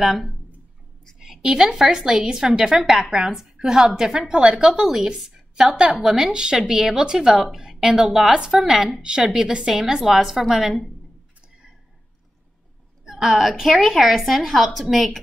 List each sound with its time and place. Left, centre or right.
0.0 s a woman's voice: centre
1.2 s a woman's voice: centre
13.1 s a woman's voice: centre